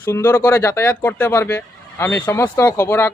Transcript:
সুন্দর করে যাতায়াত করতে পারবে। আমি সমস্ত খবরা।